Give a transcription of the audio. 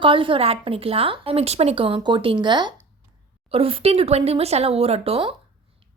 Cauliflower add பண்ணிக்கலாம். Mix பண்ணிக்கோங்க கோட்டிங்கை. ஒரு 15 to 20 minutes நல்லா ஊறட்டும்.